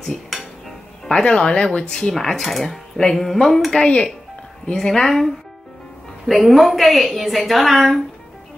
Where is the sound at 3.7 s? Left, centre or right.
Left.